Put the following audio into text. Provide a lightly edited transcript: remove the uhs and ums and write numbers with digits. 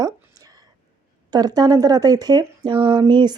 तर त्यानंतर आता इथे मी.